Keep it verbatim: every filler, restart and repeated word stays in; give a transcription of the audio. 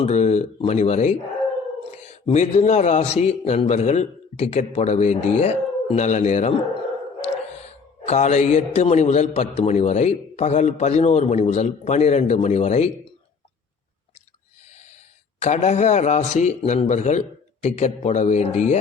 மூன்று மணி வரை. மிதுன ராசி நண்பர்கள் டிக்கெட் போட வேண்டிய நல்ல நேரம் காலை எட்டு மணி முதல் பத்து மணி வரை, பகல் பதினோரு மணி முதல் பனிரெண்டு மணி வரை. கடக ராசி நண்பர்கள் டிக்கெட் போட வேண்டிய.